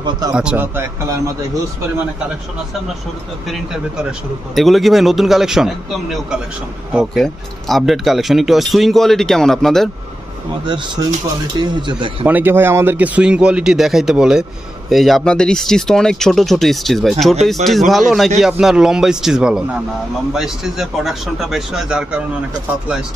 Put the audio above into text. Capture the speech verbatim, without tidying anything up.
আচ্ছা। এক কালার মধ্যে হিউজ পরিমাণে কালেকশন আছে। আমরা শুরুতে প্রিন্টের ভিতরে শুরু করি। এগুলো কি ভাই নতুন কালেকশন? একদম new collection. Okay, update collection. একটু সুইং কোয়ালিটি কেমন আপনাদের? আমাদের সুইং কোয়ালিটি হচ্ছে দেখেন, অনেকে ভাই আমাদেরকে সুইং কোয়ালিটি দেখাইতে বলে। এই যে আপনাদের স্টিচ তো অনেক ছোট ছোট স্টিচ ভাই, ছোট স্টিচ ভালো নাকি আপনার লম্বা স্টিচ ভালো? না না, লম্বা স্টিচের প্রোডাকশনটা বেশি হয়, যার কারণে অনেকে পাতলা।